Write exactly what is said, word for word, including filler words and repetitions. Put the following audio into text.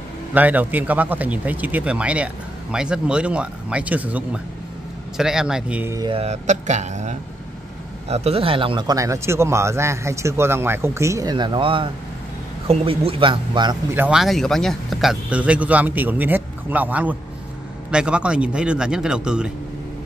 Đây, đầu tiên các bác có thể nhìn thấy chi tiết về máy này ạ. Máy rất mới đúng không ạ? Máy chưa sử dụng mà. Cho nên em này thì tất cả à, tôi rất hài lòng là con này nó chưa có mở ra hay chưa có ra ngoài không khí nên là nó không có bị bụi vào và nó không bị lão hóa cái gì các bác nhé. Tất cả từ dây doa bánh tì còn nguyên hết, không lão hóa luôn. Đây các bác có thể nhìn thấy đơn giản nhất là cái đầu từ này.